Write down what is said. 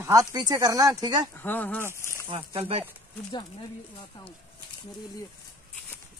हाथ पीछे करना, ठीक है? हाँ हाँ। हाँ चल बैठ। रुक जा, मैं भी आता हूँ मेरे लिए।